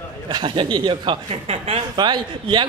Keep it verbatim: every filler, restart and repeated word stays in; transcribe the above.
Giống gì vô con. Phải dán.